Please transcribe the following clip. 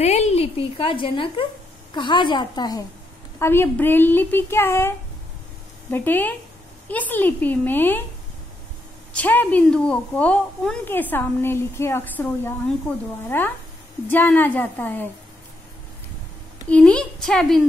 Braille लिपि का जनक कहा जाता है। अब ये ब्रेल लिपि क्या है बेटे? इस लिपि में 6 बिंदुओं को उनके सामने लिखे अक्षरों या अंकों द्वारा जाना जाता है। इन्हीं 6 बिंदुओं।